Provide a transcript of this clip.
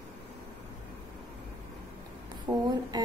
4.